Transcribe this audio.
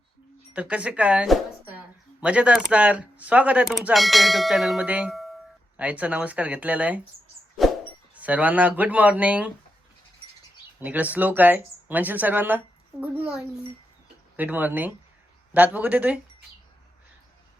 तर कसे काय? नमस्कार. मजेत असणार. स्वागत आहे तुमचं आमच्या युट्यूब चॅनलमध्ये. आईचा नमस्कार घेतलेला आहे. सर्वांना गुड मॉर्निंग. आणि इकडे श्लोक आहे. म्हणशील सर्वांना? Good morning. Good morning. दात बघू दे तुय.